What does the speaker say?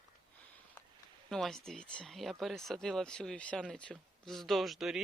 Ну, ось дивіться, я пересадила всю вівсяницю вздовж доріжки.